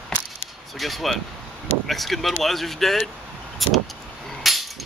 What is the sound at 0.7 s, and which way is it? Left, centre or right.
Speech, centre.